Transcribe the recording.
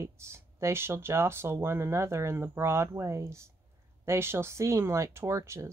They shall jostle one another in the broad ways. They shall seem like torches.